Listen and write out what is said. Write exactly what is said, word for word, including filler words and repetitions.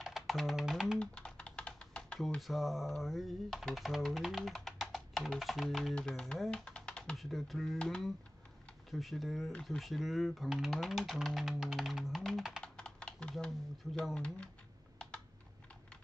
교사는 교사의 교사의 교실에 교실에 들른 교실을 교실을 방문한 방문한 교장 교장은.